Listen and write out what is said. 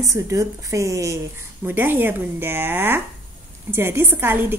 Sudut V. Mudah ya Bunda. Jadi sekali di